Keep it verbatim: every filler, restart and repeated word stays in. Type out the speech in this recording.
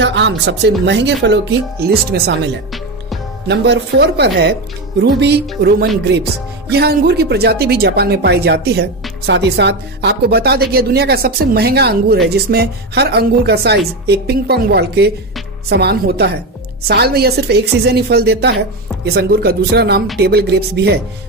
आम सबसे महंगे फलों की लिस्ट में शामिल है। नंबर फोर पर है Ruby Roman grapes. यह अंगूर की प्रजाति भी जापान में पाई जाती है। साथ ही साथ आपको बता दें कि यह दुनिया का सबसे महंगा अंगूर है, जिसमें हर अंगूर का साइज एक ping pong ball के समान होता है। साल में यह सिर्फ एक सीजन ही फल देता है। इस अंगूर का दूसरा नाम टेबल ग्रेप्स भी है।